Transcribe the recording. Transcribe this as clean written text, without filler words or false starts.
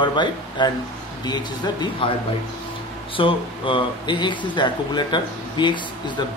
Byte and DH is the higher byte. So AX is the accumulator, BX is the